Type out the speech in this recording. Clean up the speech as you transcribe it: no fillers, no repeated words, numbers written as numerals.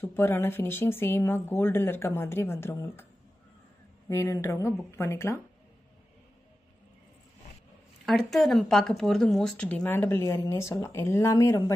சூப்பரான ஃபினிஷிங், சேமாக கோல்டில் இருக்க மாதிரி வந்துடும் உங்களுக்கு. வேணுன்றவங்க புக் பண்ணிக்கலாம். அடுத்து நம்ம பார்க்க போகிறது மோஸ்ட் டிமாண்டபிள் இயரிங்னே சொல்லலாம். எல்லாமே ரொம்ப